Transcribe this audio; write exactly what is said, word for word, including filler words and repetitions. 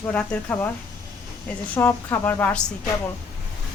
রাতের খাবার, এই যে সব খাবার বাড়ছি কেবল।